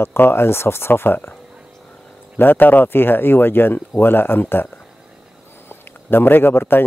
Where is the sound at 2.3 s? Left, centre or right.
Left.